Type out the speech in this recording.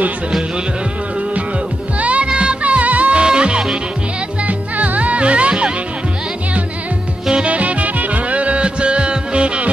ጽኑ ነው። ኧረ ተው።